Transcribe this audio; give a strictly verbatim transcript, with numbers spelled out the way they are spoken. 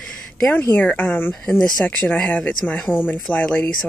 Down here um, in this section I have It's My Home and Fly Lady, so